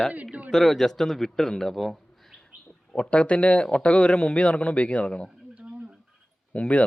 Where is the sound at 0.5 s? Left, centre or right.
Centre.